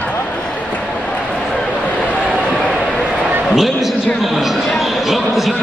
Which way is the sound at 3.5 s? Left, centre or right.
Centre.